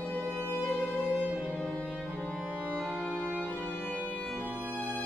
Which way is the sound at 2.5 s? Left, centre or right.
Right.